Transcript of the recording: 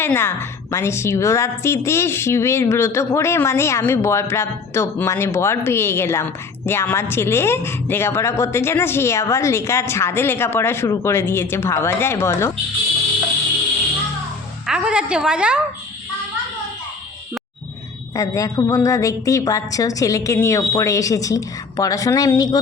না, মানে শিবরাত্রিতে শিবের ব্রত করে মানে আমি বরপ্রাপ্ত, মানে বর পেয়ে গেলাম যে আমার ছেলে লেখাপড়া করতে চায় না, সে আবার ছাদে লেখাপড়া শুরু করে দিয়েছে। ভাবা যায় বলো? আগে যাচ্ছে, বাজাও। তা দেখো বন্ধুরা, দেখতেই পাচ্ছ ছেলেকে নিয়ে ওপরে এসেছি। পড়াশোনা এমনি।